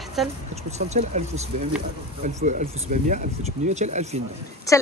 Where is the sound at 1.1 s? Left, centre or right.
Right.